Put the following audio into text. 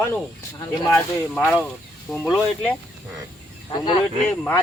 એ મારે તો મારો સોમલો એટલે.